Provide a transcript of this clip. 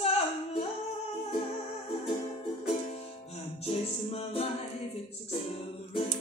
I'm chasing my life, it's accelerating.